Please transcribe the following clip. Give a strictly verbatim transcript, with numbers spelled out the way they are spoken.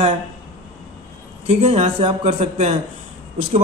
है, ठीक है, यहाँ से आप कर सकते हैं। उसके बाद।